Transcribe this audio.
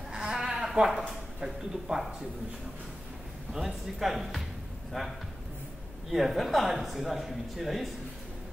Ah, corta! Cai tudo partido no chão. Antes de cair. Certo? E é verdade, vocês acham que é mentira isso?